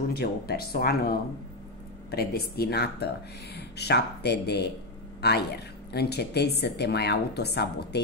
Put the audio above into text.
Ajunge o persoană predestinată. 7 de aer. Încetezi să te mai autosabotezi.